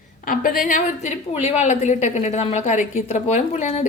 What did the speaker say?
അപ്പോഴത്തേ ഞാൻ ഒത്തിരി പുളി വെള്ളത്തിലിട്ടൊക്കെ ഉണ്ട്. നമ്മളെ കറിക്ക് ഇത്ര പോലും പുളിയാണ്.